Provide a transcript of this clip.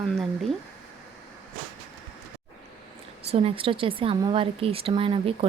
ఉందండి. So next వచ్చేసి అమ్మవారికి ఇష్టమైనవి.